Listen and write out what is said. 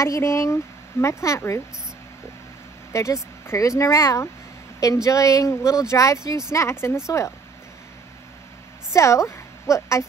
Eating my plant roots. They're just cruising around, enjoying little drive-through snacks in the soil. So what I